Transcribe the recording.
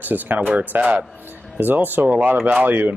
Is kind of where it's at. There's also a lot of value in